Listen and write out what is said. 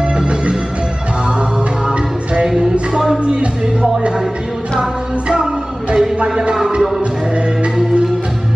談情須知說愛係要真心，你咪濫用情。